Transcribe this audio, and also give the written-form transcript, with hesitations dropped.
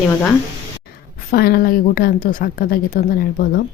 ಇವಾಗ. ಫೈನಲ್ ಆಗಿ ಊಟ ಅಂತೂ ಸಕ್ಕತ್ತಾಗಿತ್ತು ಅಂತಲೇ ಹೇಳ್ಬೋದು.